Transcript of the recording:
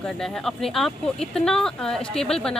करना है, अपने आप को इतना स्टेबल बना।